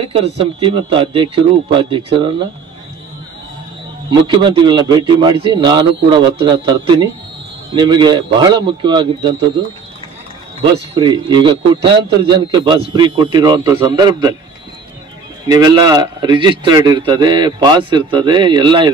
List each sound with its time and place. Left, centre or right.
0.1 s a man's voice: centre
4.1 s a man's voice: centre
11.0 s a man's voice: centre
15.4 s a man's voice: centre